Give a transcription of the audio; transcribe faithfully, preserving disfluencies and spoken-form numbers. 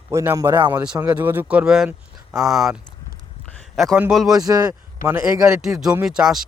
ওই নাম্বারে আমাদের সঙ্গে যোগাযোগ করবেন। আর এখন বলবো যে মানে এই গাড়িটির জমি চাষ।